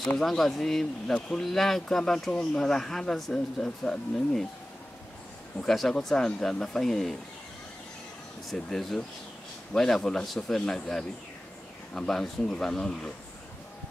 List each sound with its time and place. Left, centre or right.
0.2 s speech: centre
5.6 s speech: centre
8.5 s speech: centre